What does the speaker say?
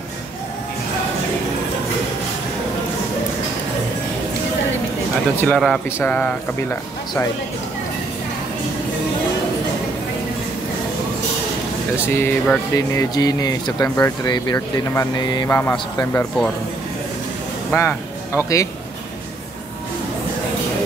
Andun sila Rapi sa kabila side. Kasi birthday ni Jeannie, September 3. Birthday naman ni Mama, September 4. Ma, okay?